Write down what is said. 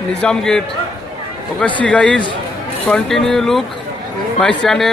Nizam Gate. Okay, see guys, continue look my channel.